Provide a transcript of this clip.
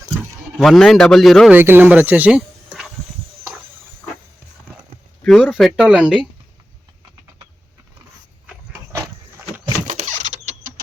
1900 vehicle number వచ్చేసి. Pure petrol అండి.